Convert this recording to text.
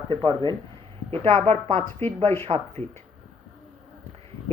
পারবেন। এটা আবার 5 feet by 7 fit.